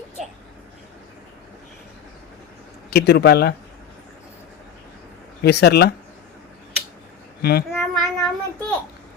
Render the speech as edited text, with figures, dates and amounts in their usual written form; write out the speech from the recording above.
किती रुपयाला? विसरला मग?